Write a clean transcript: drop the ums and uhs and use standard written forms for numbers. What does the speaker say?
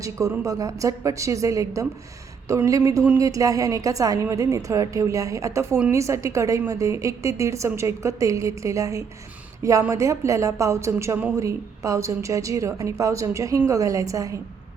करून बघा, झटपट शिजेल एकदम. तोंडले मी धुवून घेतले आहे आणि एका चाळणीमध्ये निथळत ठेवले आहे. आता फोडणीसाठी कढईमध्ये 1 ते 1.5 चमचा इतकं तेल घेतलेलं आहे. यामध्ये आपल्याला पाव चमचा मोहरी, पाव चमचा जिरं आणि पाव चमचा हिंग घालायचा आहे.